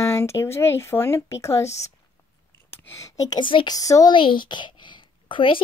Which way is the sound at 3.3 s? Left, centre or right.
Left.